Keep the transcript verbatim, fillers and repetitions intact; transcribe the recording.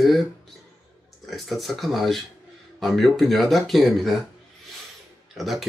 Aí está de sacanagem. Na minha opinião é da Kemi, né? É da Kemi.